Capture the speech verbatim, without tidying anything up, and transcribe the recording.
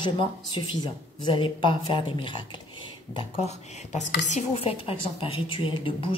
Suffisant. Vous n'allez pas faire des miracles. D'accord? Parce que si vous faites par exemple un rituel de bougie,